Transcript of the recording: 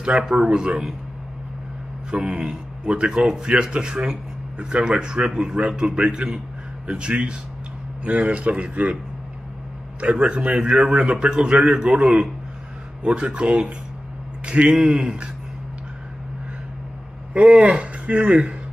Snapper with some what they call fiesta shrimp. It's kind of like shrimp was wrapped with bacon and cheese. Man, that stuff is good. I'd recommend if you're ever in the Pecos area, go to what's it called? King. Oh, excuse me.